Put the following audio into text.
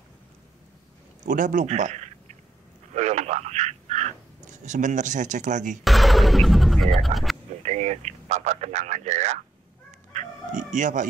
Udah belum, Pak? Belum, Pak. Sebentar saya cek lagi. Iya, Pak. Penting Bapak tenang aja ya. Iya, Pak.